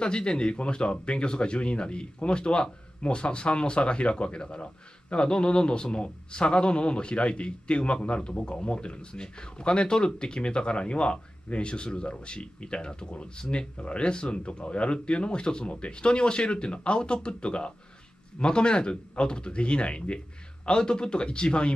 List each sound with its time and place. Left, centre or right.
0.0 s speech: left
8.3 s speech: left